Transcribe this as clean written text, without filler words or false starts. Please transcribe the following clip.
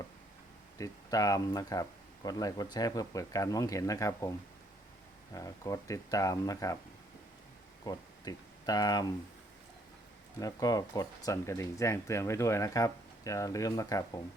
ติดตามนะครับ กดไลค์กดแชร์เพื่อเปิดการมองเห็นนะครับผม กดติดตามนะครับ กดติดตาม แล้วก็กดสั่นกระดิ่งแจ้งเตือนไว้ด้วยนะครับอย่าลืมนะครับผม